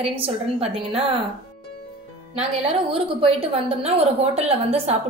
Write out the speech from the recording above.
சொல்கிறேன்னு பார்த்தீங்கன்னா, நாங்கள் எல்லாரும் ஊருக்கு போயிட்டு வந்தோம்னா ஒரு ஹோட்டலில் வந்து சாப்பிடுவோம்.